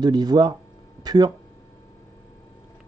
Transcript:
De l'ivoire pur.